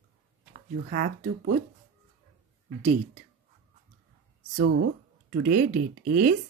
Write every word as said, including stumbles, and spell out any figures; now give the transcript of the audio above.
You have to put date. So today date is.